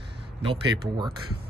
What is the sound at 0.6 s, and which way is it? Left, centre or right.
Speech, centre.